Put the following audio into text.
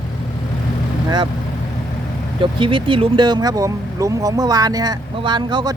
นะครับ จบชีวิตที่หลุมเดิมครับผม หลุมของเมื่อวานนี้ฮะ เมื่อวานเขาก็